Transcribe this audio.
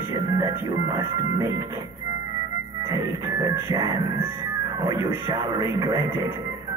That you must make. Take the chance, or you shall regret it.